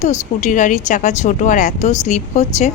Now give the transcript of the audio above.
তো স্কুটি গাড়ির চাকা ছোট আর এত স্লিপ করছে।